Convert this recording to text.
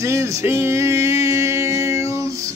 His heels.